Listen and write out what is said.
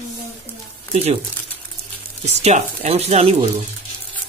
তুই চুপ, স্টপ। এখন শুধু আমি বলবো।